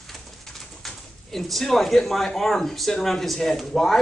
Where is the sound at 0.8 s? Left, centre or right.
Centre.